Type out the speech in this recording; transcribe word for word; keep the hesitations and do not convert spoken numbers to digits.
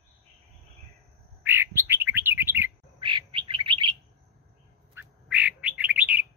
(no speech)